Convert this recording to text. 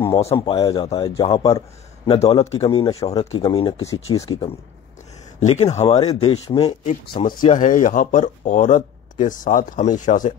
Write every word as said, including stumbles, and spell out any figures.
मौसम पाया जाता है जहां पर न दौलत की कमी, न शोहरत की कमी, न किसी चीज़ की कमी। लेकिन हमारे देश में एक समस्या है, यहाँ पर औरत के साथ हमेशा से।